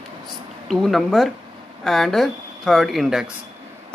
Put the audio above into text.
2 number and third index.